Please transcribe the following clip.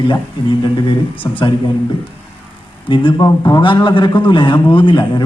ഇനിയും രണ്ടുപേര് സംസാരിക്കാനുണ്ട്. ഇന്നിപ്പം പോകാനുള്ള തിരക്കൊന്നുമില്ല, ഞാൻ പോകുന്നില്ല. ഞാൻ.